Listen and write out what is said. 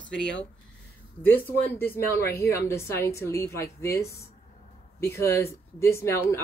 Video. This one, this mountain right here, I'm deciding to leave like this because this mountain I